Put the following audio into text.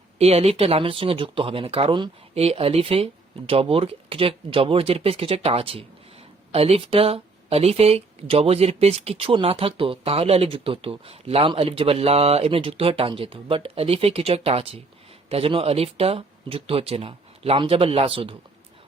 এই আলিফটা লামের সঙ্গে যুক্ত হবে না, কারণ এই আলিফে জবর কিছু জবর জের পেশ কিছু একটা আছে। আলিফে জবর জের পেশ কিছু না থাকতো তাহলে আলিফ যুক্ত হতো, লাম আলিফ জবর লা এমনি যুক্ত হয়ে টান যেত, বাট আলিফে কিছু একটা আছে, তাই জন্য আলিফটা যুক্ত হচ্ছে না, লাম জবর লা শুধু।